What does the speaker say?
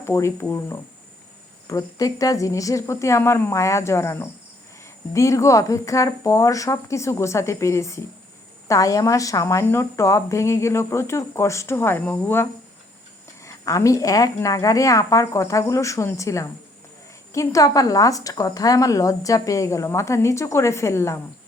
পরিপূর্ণ। প্রত্যেকটা জিনিসের প্রতি আমার মায়া জড়ানো। দীর্ঘ অপেক্ষার পর সব কিছু গোছাতে পেরেছি। তাই আমার সামান্য টব ভেঙে গেলেও প্রচুর কষ্ট হয় মহুয়া। আমি এক নাগাড়ে আপার কথাগুলো শুনছিলাম, কিন্তু আপার লাস্ট কথায় আমার লজ্জা পেয়ে গেল, মাথা নিচু করে ফেললাম।